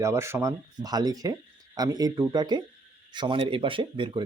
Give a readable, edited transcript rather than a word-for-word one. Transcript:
আবার সমান ভা লিখে আমি এই টুটাকে সমানের এই পাশে বের করে।